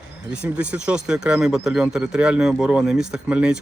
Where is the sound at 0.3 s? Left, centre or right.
Centre.